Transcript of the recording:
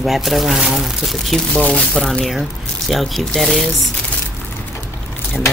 Wrap it around. I took a cute bow and put on there. See how cute that is? And then